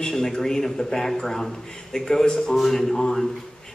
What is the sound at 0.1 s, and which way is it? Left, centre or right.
A man's voice, centre.